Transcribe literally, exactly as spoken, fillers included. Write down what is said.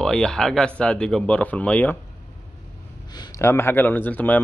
أو اي حاجة. الساعة دي جبارة في المية. اهم حاجة لو نزلت مية.